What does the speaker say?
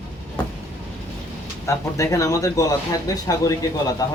তারপর দেখেন আমাদের গলা থাকবে সাগরিকে গলা। তাহলে।